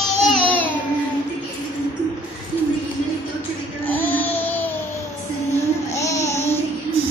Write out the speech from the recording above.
அனைத்து கேள்விகளுக்கும் இந்த இன்னலை தோற்றுவித்தவன். சரியான பதிலை.